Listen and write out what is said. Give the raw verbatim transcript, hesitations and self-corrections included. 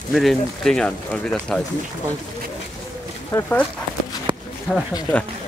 Mit den Dingern, oder wie das heißt. High five.